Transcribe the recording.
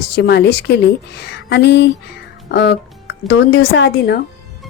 मालिश केली आणि 2 दिवसाआधी ना.